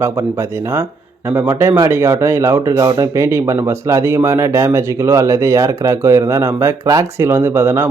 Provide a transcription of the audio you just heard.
பார்க்க போகிறோன்னு பார்த்தீங்கன்னா, நம்ம மொட்டை மாடிக்காகட்டும் இல்லை அவுட்டருக்காகட்டும் பெயிண்டிங் பண்ண பஸ்ஸில் அதிகமான டேமேஜுகளோ அல்லது ஏர் கிராக்கோ இருந்தால் நம்ம கிராக் சீல் வந்து பார்த்தோன்னா.